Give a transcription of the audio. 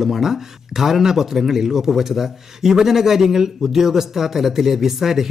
മാണ് ധാരണാപത്രങ്ങളിൽ ഒപ്പുവച്ചത്. യുവജനകാര്യങ്ങൾ ഉദ്യോഗസ്ഥ തലത്തിലെ വിസ.